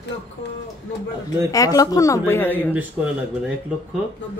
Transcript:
1,90,000। Invest করা লাগবে না, 1 লক্ষ।